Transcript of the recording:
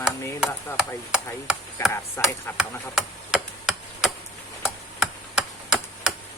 มาณนี้แล้วก็ไปใช้กระดาษทรายขัดเอานะครับ